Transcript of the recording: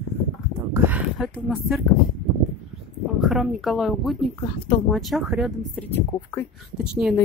Так, это у нас церковь, храм Николая Угодника в Толмачах, рядом с Третьяковкой. Точнее, на